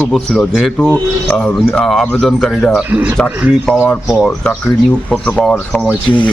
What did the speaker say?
ছিল, যেহেতু আবেদনকারীরা চাকরি পাওয়ার পর, চাকরি নিয়োগপত্র পাওয়ার সময় তিনি।